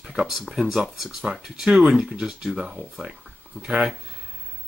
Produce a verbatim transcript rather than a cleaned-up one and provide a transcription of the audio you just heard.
Pick up some pins off the six five two two, and you can just do the whole thing. Okay.